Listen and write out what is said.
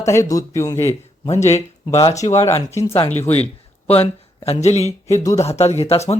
आता हे दूध पिऊन घे, म्हणजे बाळाची वाढ आणखीन चांगली होईल. पण अंजली हे दूध हातात घेताच म्हणते.